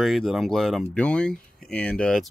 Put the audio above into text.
That I'm glad I'm doing, and it's